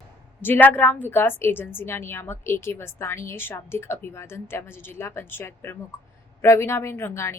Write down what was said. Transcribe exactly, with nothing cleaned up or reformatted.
જિલ્લા ગ્રામ વિકાસ એજન્સીના નિયામક એ કે વસ્તાણીએ શાબ્દિક અભિવાદન તેમજ જિલ્લા પંચાયત પ્રમુખ પ્રવીણાબેન રંગાણી.